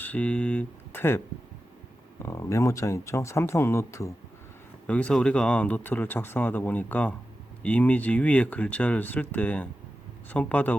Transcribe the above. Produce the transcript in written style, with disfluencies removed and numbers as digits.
탭 메모장 있죠? 삼성 노트. 여기서 우리가 노트를 작성하다 보니까 이미지 위에 글자를 쓸 때 손바닥.